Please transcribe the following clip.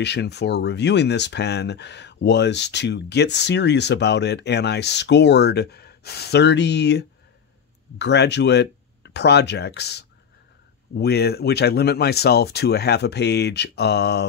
For reviewing this pen was to get serious about it, and I scored 30 graduate projects, with which I limit myself to a half a page of